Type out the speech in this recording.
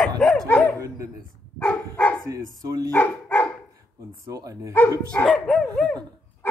Eine tolle Hündin ist. Sie ist so lieb und so eine hübsche.